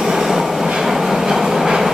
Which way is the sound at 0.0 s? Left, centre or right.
Centre.